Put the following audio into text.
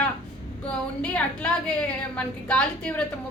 ఉండి అట్లాగే మనకి గాలి తీవ్రత.